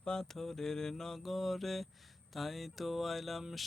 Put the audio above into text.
পাথরের নগরে, তাই তো আইলাম।